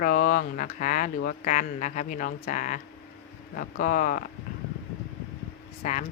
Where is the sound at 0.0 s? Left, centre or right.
Left.